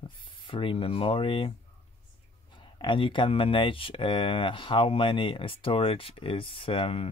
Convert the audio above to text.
Free memory, and you can manage how many storage is.